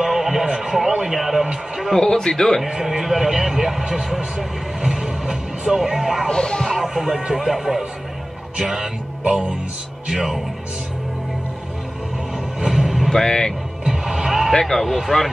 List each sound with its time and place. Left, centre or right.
0.0 s music: centre
2.0 s speech: centre
2.7 s speech: centre
6.2 s speech: centre
6.8 s speech: centre
10.1 s speech: centre
12.5 s vehicle: centre
13.1 s speech: centre
13.8 s music: centre
14.5 s speech: centre